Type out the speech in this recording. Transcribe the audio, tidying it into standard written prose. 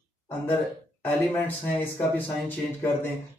अंदर एलिमेंट्स हैं इसका भी साइन चेंज कर दें।